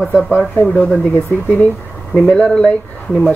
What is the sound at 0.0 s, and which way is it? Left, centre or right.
Speech, centre.